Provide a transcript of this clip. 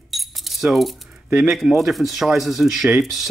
So they make them all different sizes and shapes.